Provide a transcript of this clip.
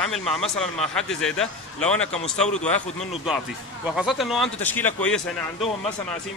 اتعامل مع مثلا مع حد زي ده لو أنا كمستورد وهاخد منه بضاعتي، وخاصة ان هو عنده تشكيله كويسة، يعني عندهم مثلا على سبيل.